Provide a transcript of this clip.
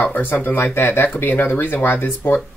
Or something like that. That could be another reason why this